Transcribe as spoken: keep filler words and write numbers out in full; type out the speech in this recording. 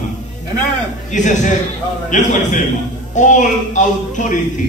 Amen. Jesus said, Yesu alisema, "All authority.